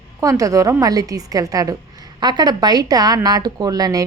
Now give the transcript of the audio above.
కొంత దూరం మళ్ళీ తీసుకెళ్తాడు. అక్కడ బయట నాటుకోళ్ళు అనేవి.